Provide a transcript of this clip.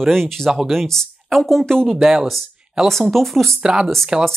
Ignorantes, arrogantes, é um conteúdo delas. Elas são tão frustradas que elas